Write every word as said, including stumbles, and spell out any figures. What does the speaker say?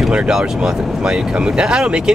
two hundred dollars a month with my income. I don't make